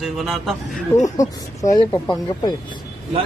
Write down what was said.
Ko na to. Oo, sayang, Pampanga pa eh.